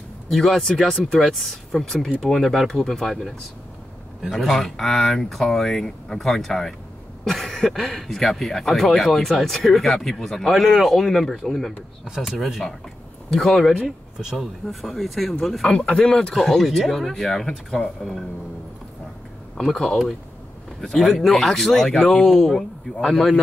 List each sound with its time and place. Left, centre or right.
0.3 s speech: centre
12.0 s speech: centre
13.3 s speech: centre
15.7 s speech: centre
16.3 s speech: centre
19.5 s speech: centre